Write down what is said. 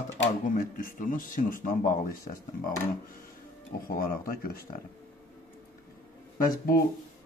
Arqument düsturunun sinusla bağlı hissəsindən. Bax, bunu ox olaraq da göstərim. Bəs bu